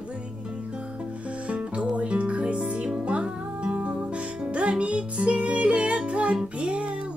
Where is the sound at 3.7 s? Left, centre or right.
Right.